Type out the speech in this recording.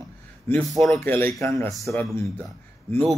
Ni fɔlɔ kɛla, i kan ka sira min ta n'o.